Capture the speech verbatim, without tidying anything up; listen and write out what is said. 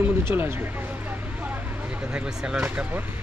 মধ্যে চলে আসবে। এটা থাকবে স্যালোয়ারের কাপড়।